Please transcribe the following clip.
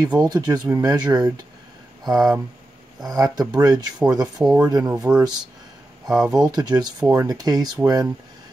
Voltages we measured at the bridge for the forward and reverse voltages for in the case when